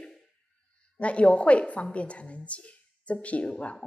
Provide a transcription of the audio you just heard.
那有慧方便才能解。这譬如啊，我